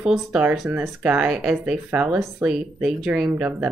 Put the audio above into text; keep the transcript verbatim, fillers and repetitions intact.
Stars in the sky. As they fell asleep, they dreamed of the